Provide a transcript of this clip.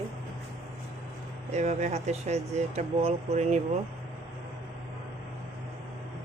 এভাবে হাতের সাহায্যে একটা বল করে নিব।